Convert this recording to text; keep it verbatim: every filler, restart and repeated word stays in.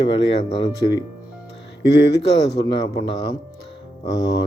வேலையாக இருந்தாலும் சரி. இது எதுக்காக சொன்னேன் அப்படின்னா,